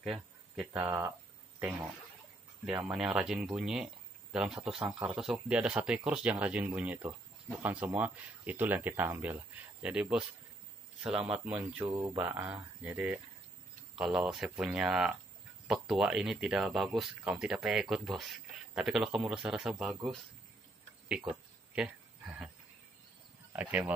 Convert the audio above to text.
Okey, kita tengok dia mana yang rajin bunyi dalam satu sangkar tu. Sebab dia ada satu ekor saja yang rajin bunyi tu, bukan semua. Itulah yang kita ambil. Jadi bos, selamat mencuba. Jadi kalau saya punya petua ini tidak bagus, kamu tidak payah ikut, bos. Tapi kalau kamu rasa-rasa bagus, ikut. Okey. Okey, bos.